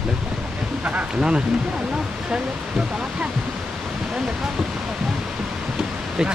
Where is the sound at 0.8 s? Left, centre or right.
Right.